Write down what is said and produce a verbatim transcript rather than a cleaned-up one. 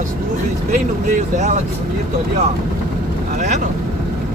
As nuvens bem no meio dela, que bonito ali, ó. Tá vendo?